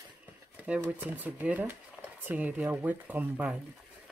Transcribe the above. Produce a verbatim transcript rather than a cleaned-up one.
Everything together till they are well combined.